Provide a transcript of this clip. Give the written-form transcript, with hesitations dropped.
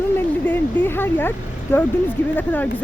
Eli değdiği her yer gördüğünüz gibi ne kadar güzel.